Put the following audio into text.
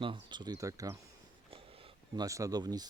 Czyli taka naśladownictwo.